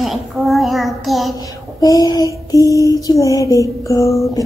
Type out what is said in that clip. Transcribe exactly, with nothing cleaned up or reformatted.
Let go again. Where did you let it go?